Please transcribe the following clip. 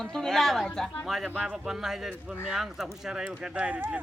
तुम्ही लावायचा. माझ्या बायबापांना नाही जरी, पण मी अंगचा हुशार आहे डायरीतल्या.